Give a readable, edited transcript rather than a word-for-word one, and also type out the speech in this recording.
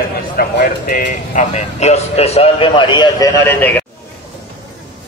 De nuestra muerte. Amén. Dios te salve María, llena eres de